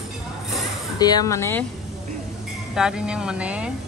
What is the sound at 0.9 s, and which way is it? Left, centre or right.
Speech, centre.